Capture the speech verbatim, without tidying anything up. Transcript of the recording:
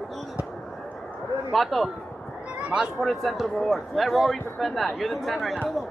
Pato, más por el centro, por favor. Let Rory defend that. You're the ten right now.